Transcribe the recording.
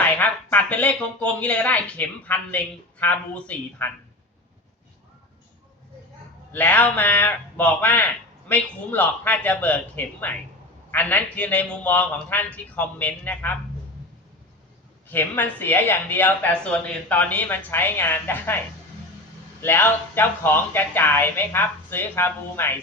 ร่ครับ ปัดเป็นเลขกลมๆนี้เลยก็ได้เข็ม1,000คาบู4,000แล้วมาบอกว่าไม่คุ้มหรอกถ้าจะเบิกเข็มใหม่ อันนั้นคือในมุมมองของท่านที่คอมเมนต์นะครับ เข็มมันเสียอย่างเดียว แต่ส่วนอื่นตอนนี้มันใช้งานได้ แล้วเจ้าของจะจ่ายไหมครับ ซื้อคาบูใหม่